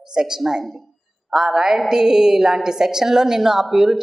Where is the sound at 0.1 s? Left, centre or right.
Centre.